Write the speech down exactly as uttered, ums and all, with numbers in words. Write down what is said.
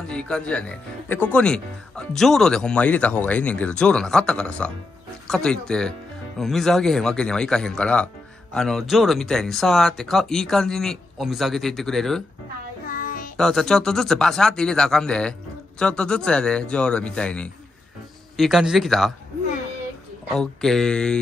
いい感じやね。で、ここに、じょうろでほんま入れた方がええねんけど、じょうろなかったからさ。かといって、水あげへんわけにはいかへんから、あの、じょうろみたいにさーってか、いい感じにお水あげていってくれる？はい。そうそう、ちょっとずつバシャーって入れたらあかんで。ちょっとずつやで、じょうろみたいに。いい感じできた？うん。オッケー。